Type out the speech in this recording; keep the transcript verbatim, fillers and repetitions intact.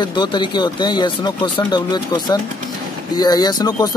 दो तरीके होते हैं, yes no question, W H question. Yes no question.